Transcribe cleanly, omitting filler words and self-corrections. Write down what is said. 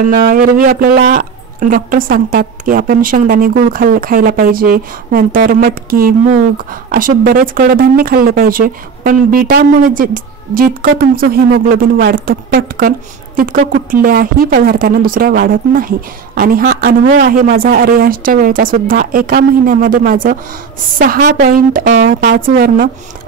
एरवी आपल्याला डॉक्टर सांगतात की आपण शेंगदाणे, गूळ खायला पाहिजे, नंतर मटकी, मूग असे बरेच कडधान्य खाल्ले पाहिजे. पण बीटामुळे जितकं तुमचं हिमोग्लोबिन वाढतं पटकन, तितकं कुठल्याही पदार्थानं दुसऱ्या वाढत नाही. आणि हा अनुभव आहे माझा रेयांशच्या वेळचा सुद्धा. एका महिन्यामध्ये माझं 6.5वरनं.